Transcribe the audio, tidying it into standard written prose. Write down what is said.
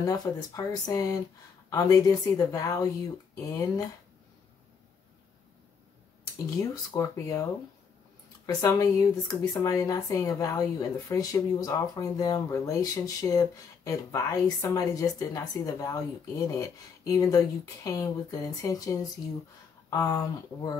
Enough of this person. They didn't see the value in you, Scorpio. For some of you, this could be somebody not seeing a value in the friendship you was offering them, relationship, advice. Somebody just did not see the value in it. Even though you came with good intentions, you were